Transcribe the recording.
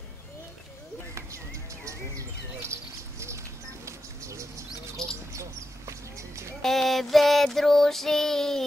Tebe druži.